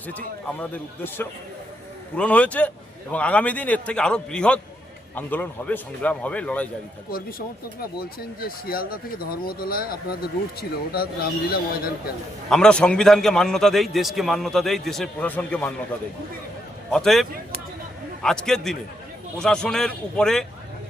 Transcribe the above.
এসেছি। আমাদের উদ্দেশ্য পূরণ হয়েছে এবং আগামী দিন এর থেকে আরও বৃহৎ আন্দোলন হবে, সংগ্রাম হবে, লড়াই জারি থাকবে। কর্মী সমর্থকরা বলছেন যে শিয়ালদা থেকে ধর্মতলায় আপনাদের রুট ছিল, ওটা রামলীলা ময়দান কেন? আমরা সংবিধানকে মান্যতা দেই, দেশকে মান্যতা দেই, দেশের প্রশাসনকে মান্যতা দেই। অতএব আজকের দিনে প্রশাসনের উপরে